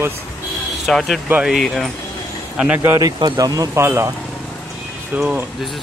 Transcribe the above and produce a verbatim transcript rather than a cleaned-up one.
Was started by uh, Anagarika Dhammapala. So this is.